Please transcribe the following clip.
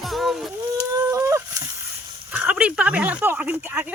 বাপরে বাপ, এলা তো আগে আগে।